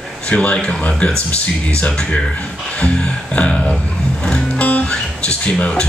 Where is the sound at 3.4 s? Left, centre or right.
Left.